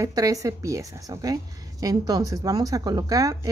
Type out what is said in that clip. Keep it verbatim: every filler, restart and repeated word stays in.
trece piezas, ¿ok? Entonces vamos a colocar.